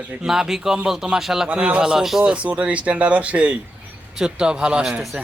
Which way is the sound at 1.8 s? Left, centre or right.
Centre.